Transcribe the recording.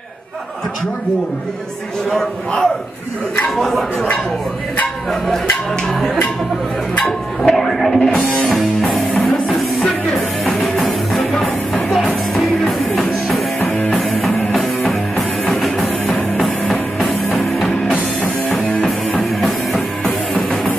The drug war. This is sickening. About Fox TV.